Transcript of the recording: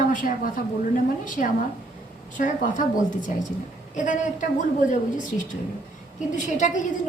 আমার সঙ্গে কথা বললো না মানে সে আমার সঙ্গে কথা বলতে চাইছে না। এখানে একটা ভুল বোঝাবুঝি সৃষ্টি হলো। কিন্তু সেটাকে যদি